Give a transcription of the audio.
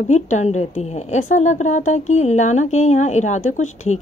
भी टर्न रहती है। ऐसा लग रहा था कि लाना के यहाँ इरादे कुछ ठीक।